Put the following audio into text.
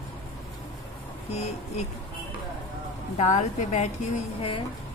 ये एक डाल पे बैठी हुई है।